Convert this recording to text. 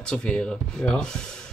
Zu viel Ehre. Ja.